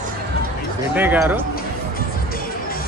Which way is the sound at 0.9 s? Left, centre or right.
Centre.